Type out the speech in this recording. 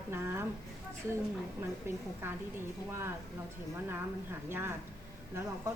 น้ำซึ่งมันเป็นโครงการที่ดี เพราะว่าเราเห็นว่าน้ำมันหายาก แล้วเราก็